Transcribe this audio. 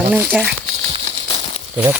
หนึ่งจ้า แต่ว่า